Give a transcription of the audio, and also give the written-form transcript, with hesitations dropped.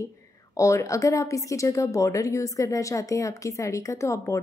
और अगर आप इसकी जगह बॉर्डर यूज़ करना चाहते हैं आपकी साड़ी का, तो आप बॉर्डर।